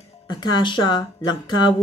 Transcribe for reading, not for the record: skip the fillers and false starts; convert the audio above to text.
Acacia, Langkawi.